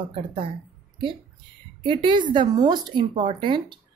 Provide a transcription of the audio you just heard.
करता है। Okay, it is the most important.